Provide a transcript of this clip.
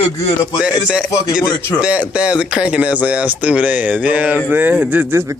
Good up under this fucking work truck. That's a cranking ass on y'all stupid ass. You know what I'm saying? Just because.